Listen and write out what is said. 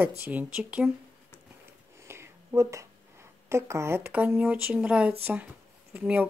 Полотенчики. Вот такая ткань мне очень нравится. В мелкую.